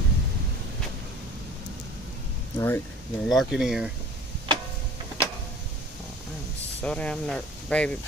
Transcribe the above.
All right, gonna lock it in. Oh, I'm so damn nervous, baby.